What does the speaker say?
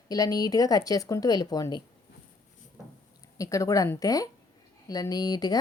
ఇలా నీట్గా కట్ చేసుకుంటూ వెళ్ళిపోండి. ఇక్కడ కూడా అంతే, ఇలా నీట్గా.